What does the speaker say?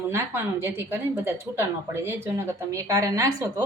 નાખવાનું, જેથી કરીને બધા છૂટા ન પડી જાય. જો નકર તમે એક હારે નાખશો તો.